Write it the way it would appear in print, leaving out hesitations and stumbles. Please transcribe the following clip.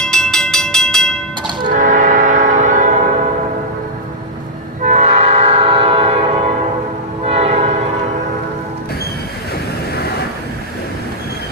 (no speech)